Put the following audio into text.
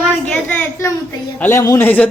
ગયા હતા એટલે હું તૈયાર. અલ્યા, હું નહીં જતો.